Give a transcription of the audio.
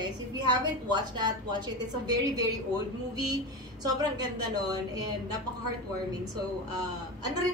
If you haven't watched that, watch it. It's a very, very old movie. Sobrang ganda nun and napaka-heartwarming. So, ano rin